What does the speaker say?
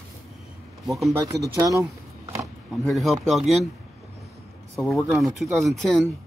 Welcome back to the channel. I'm here to help y'all again. So we're working on a 2010.